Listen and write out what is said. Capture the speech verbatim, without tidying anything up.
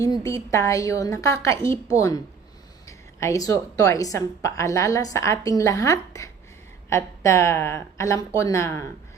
Hindi tayo nakakaipon. Ay, so, ito ay isang paalala sa ating lahat. At uh, alam ko na.